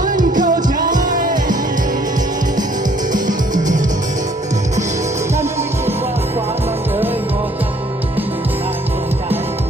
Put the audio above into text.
เข้าใจ ฉันไม่คิดว่าความบังเอิญพอกัน ทางใจ